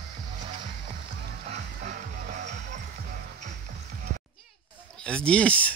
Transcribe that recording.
Я здесь.